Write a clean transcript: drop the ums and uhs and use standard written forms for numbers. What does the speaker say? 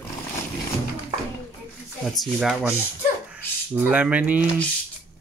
Let's see that one. Lemony.